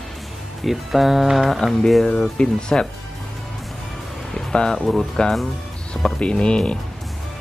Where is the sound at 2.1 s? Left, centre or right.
Left.